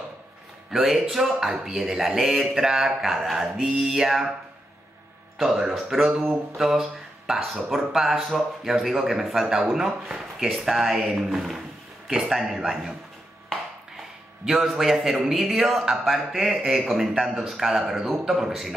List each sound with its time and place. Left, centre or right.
0.7 s speech: centre
5.4 s speech: centre
14.4 s speech: centre